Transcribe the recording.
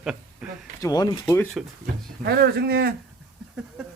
좀 원인 보여줘도 그러지. 카메라로 정리해.